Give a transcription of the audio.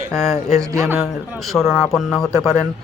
SDM এর শরণাপন্ন হতে পারেন।